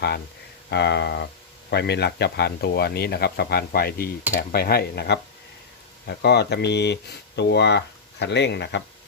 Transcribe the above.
ผ่าน ไฟเมนหลักจะผ่านตัวนี้นะครับสะพานไฟที่แถมไปให้นะครับ แล้วก็จะมีตัวคันเร่งนะครับ